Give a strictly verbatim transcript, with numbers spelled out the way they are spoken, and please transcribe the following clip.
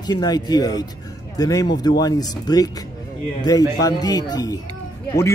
nineteen ninety-eight. The name of the wine is Bric dei Banditi. What do you